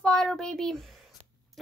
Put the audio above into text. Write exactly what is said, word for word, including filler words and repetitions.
Fighter, baby.